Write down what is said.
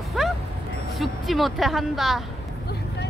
응? 죽지 못해 한다.